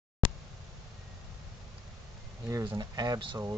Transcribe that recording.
Here's an absolute.